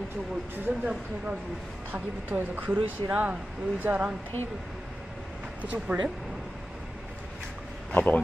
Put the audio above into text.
저거 주전자부터 해가지고 닭이부터 해서 그릇이랑 의자랑 테이블. 대충 볼래요? 봐봐.